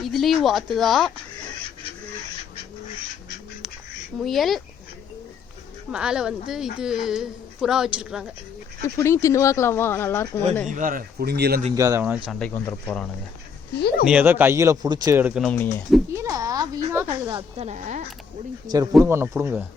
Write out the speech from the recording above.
இதுலேயும் வாத்துதான். முயல் மேலே வந்து இது புறா வச்சிருக்கிறாங்க. இப்படிங்க தின்னு பார்க்கலாமா? நல்லா இருக்குமான்னு. நீ வேற புடுங்கியெல்லாம் திங்காத, அவனா சண்டைக்கு வந்துட போறானுங்க. நீ ஏதோ கையில புடிச்சு எடுக்கணும் நீ. கீழே வீணா கிடக்குது அத்தனை. சரி புடுங்க, ஒன்று புடுங்க.